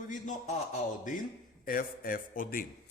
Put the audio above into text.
Відповідно, АА1, ФФ1.